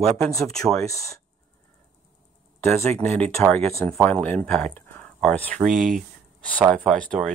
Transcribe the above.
Weapons of Choice, Designated Targets, and Final Impact are three sci-fi stories.